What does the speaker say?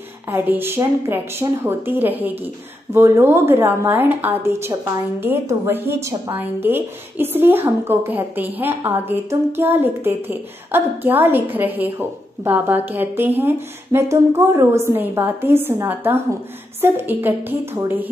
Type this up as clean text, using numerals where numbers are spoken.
Addition correction होती रहेगी। वो लोग रामायण आदि छपाएंगे तो वही छपाएंगे, इसलिए हमको कहते हैं आगे तुम क्या लिखते थे, अब क्या लिख रहे हो। बाबा कहते हैं मैं तुमको रोज नई बातें सुनाता हूँ, सब इकट्ठे थोड़े ही।